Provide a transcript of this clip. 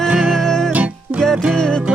อย่าถือ